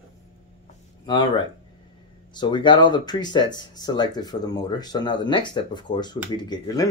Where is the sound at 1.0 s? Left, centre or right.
Centre.